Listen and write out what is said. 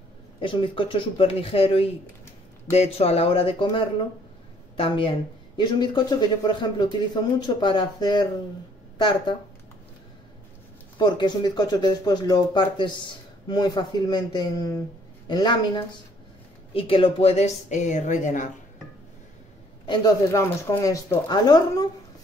Es un bizcocho súper ligero y de hecho a la hora de comerlo también. Y es un bizcocho que yo, por ejemplo, utilizo mucho para hacer tarta, porque es un bizcocho que después lo partes muy fácilmente en láminas y que lo puedes rellenar. Entonces vamos con esto al horno.